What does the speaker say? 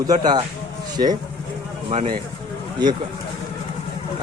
ক্ষুধাটা সে মানে ইয়ে।